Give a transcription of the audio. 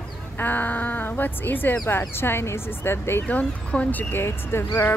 What's easy about Chinese is that they don't conjugate the verb.